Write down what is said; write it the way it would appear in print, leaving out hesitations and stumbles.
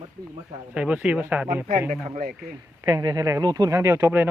ใส่เบอร์ 4 เบอร์ 3 มันแพงแต่ครั้งแรกเอง แพงแต่ครั้งแรก ลงทุนครั้งเดียวจบเลยเนาะ.